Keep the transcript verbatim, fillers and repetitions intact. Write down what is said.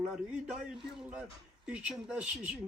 İda ediyorlar. İçinde sizin.